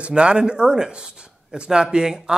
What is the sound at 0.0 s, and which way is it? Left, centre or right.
Speech, right.